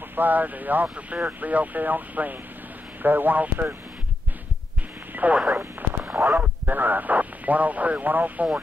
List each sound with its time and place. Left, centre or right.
0.1 s a man's voice: right
5.1 s radio: right
6.1 s speech: right
6.6 s speech: right